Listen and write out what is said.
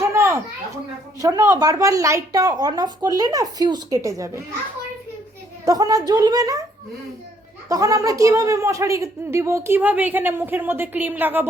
শোনো শোনো, বারবার লাইটটা অন অফ করলে না ফিউজ কেটে যাবে, তখন আর জ্বলবে না। তখন আমরা কিভাবে মশারি দিব, কিভাবে এখানে মুখের মধ্যে ক্রিম লাগাবো?